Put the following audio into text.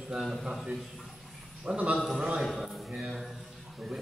Down the passage. When the monk arrived round here, the